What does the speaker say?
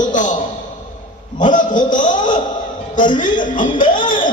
होता, म्हणत होता, करवीर अंबे.